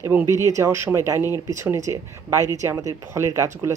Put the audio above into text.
এবং বেরিয়ে যাওয়ার সময় ডাইনিংয়ের পিছনে যে বাইরে যে আমাদের ফলের গাছগুলো।